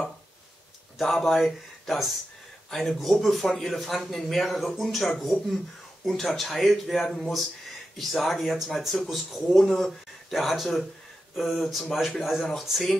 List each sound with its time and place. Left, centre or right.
0.9 s speech: centre
9.6 s speech: centre